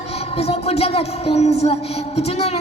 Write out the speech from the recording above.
Bize kucak açtığınız ve bütün.